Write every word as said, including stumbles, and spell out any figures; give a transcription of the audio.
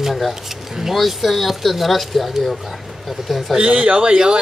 なんかもう一戦やって鳴らしてあげようか。やっぱ天才だ。えー、やばいやばい。